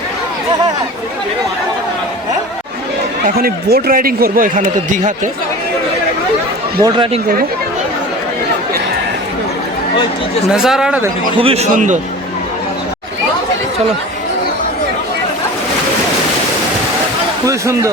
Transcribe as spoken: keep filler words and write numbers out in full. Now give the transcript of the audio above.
এখনই boat riding করবো এখানে তো দীঘাতে বোট রাইডিং করবো। নাজারাটা দেখো, খুবই সুন্দর। চলো, খুবই সুন্দর।